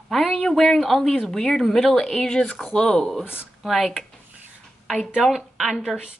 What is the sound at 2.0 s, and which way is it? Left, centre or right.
Speech, centre.